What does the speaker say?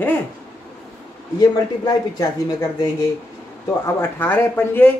हैं, ये मल्टीप्लाई 85 में कर देंगे। तो अब 18 पंजे।